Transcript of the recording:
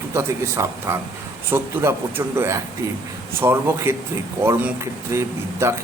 শত্রুতা থেকে সাবধান। শত্রুরা প্রচণ্ড অ্যাক্টিভ, সর্বক্ষেত্রে, কর্মক্ষেত্রে, বিদ্যাক্ষেত্রে।